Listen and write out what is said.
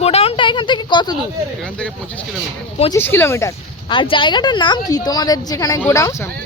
গোডাউনটা এখান থেকে কত দূর? এখান থেকে 25 কিলোমিটার। 25 কিলোমিটার। আর জায়গাটার নাম কি তোমাদের যেখানে গোডাউন?